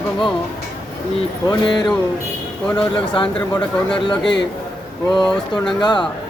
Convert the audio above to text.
ఈ కోనేరులోకి సాయంత్రం పూట కోనేరులోకి వస్తుండగా.